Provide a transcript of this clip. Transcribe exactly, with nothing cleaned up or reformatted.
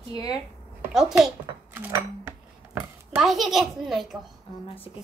Here. 오케이. 음, 맛있겠습니다, 이거. 어, 맛있게.